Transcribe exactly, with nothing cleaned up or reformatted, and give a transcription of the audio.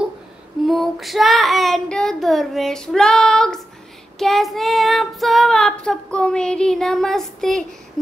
Moksha and Darvesh vlogs. कैसे हैं आप सब? आप सबको मेरी नमस्ते।